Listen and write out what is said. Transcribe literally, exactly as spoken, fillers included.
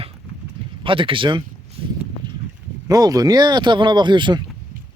Hadi kızım. Ne oldu? Niye etrafına bakıyorsun?